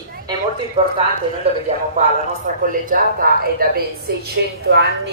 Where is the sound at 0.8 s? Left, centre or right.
Right.